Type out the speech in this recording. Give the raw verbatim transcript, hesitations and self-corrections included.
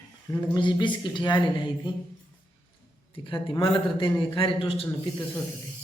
म्हणजे बिस्किट हे आलेलं आहे ती ती खाते. मला तर त्यांनी खारी टोस्टनं पितच होतं ते.